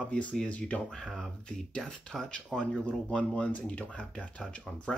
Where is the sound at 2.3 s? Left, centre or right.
Centre.